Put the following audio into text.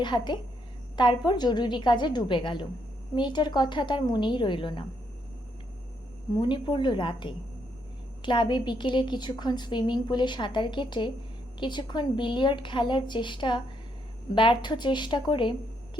হাতে, তারপর জরুরি কাজে ডুবে গেল। মেয়েটার কথা তার মনেই রইল না। মনে পড়ল রাতে ক্লাবে বিকেলে কিছুক্ষণ সুইমিং পুলে সাঁতার কেটে, কিছুক্ষণ বিলিয়ার্ড খেলার ব্যর্থ চেষ্টা করে।